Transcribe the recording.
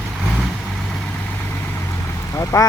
ไป